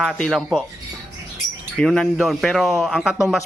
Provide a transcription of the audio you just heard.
Lang po. Yung nandun. Pero ang katumbas